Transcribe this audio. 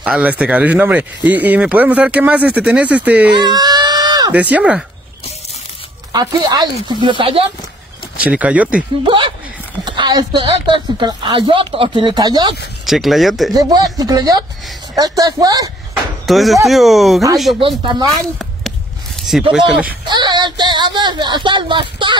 Ala, este Calush, no, hombre. ¿Y me puedes mostrar qué más tenés de siembra? Aquí hay chiclayot. Chilicayote. Este es chiclayot o chilicayot. Chiclayote. Sí, pues, chiclayot. Este fue. Todo eso es tuyo, Calush. Ay, de buen tamaño. Sí, pues, Calush. A ver, salva.